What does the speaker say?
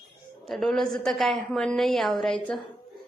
तर डोलोचं तर काय मन नाही आवरायचं.